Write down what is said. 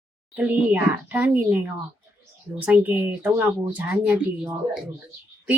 ကလေးတွေကထမ်းနေနေရောလိုဆိုင်ကယ်၃ယောက်ကိုဂျားညက်တွေရော။